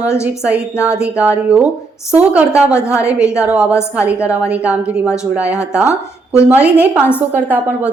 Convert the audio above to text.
Jeep સહિતના અધિકારીઓ, 100 કરતાં વધારે બેલદારો આવાસ ખાલી કરાવવાની કામગીરીમાં જોડાયા હતા. કુલ મળીને 500 કરતાં પણ વધુ.